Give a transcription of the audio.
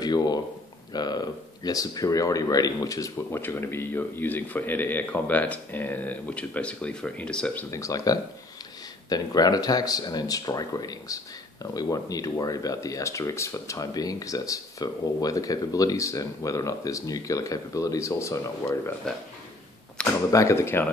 Your air superiority rating, which is what you're going to be using for air-to-air combat, and which is basically for intercepts and things like that. Then ground attacks, and then strike ratings. We won't need to worry about the asterisks for the time being, because that's for all weather capabilities, and whether or not there's nuclear capabilities, also not worried about that. And on the back of the counter,